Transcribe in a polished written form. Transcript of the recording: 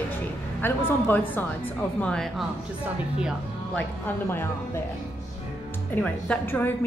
Itchy. And it was on both sides of my arm, just under here, like under my arm there. Anyway, that drove me.